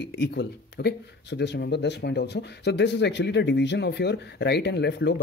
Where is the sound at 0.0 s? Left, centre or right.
Left.